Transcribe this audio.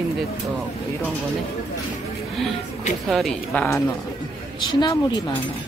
빈대떡 이런 거네. 고사리 10,000원, 취나물이 10,000원.